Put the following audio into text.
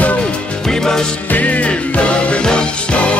We must be loving up storm.